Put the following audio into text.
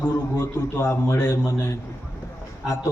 ગુરુ ગોતું તો આ મળે મને. આ તો.